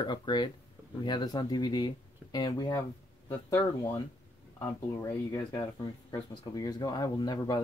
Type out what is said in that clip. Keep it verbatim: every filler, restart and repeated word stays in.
Upgrade. We have this on D V D, and we have the third one on Blu-ray. You guys got it for me for Christmas a couple years ago. I will never buy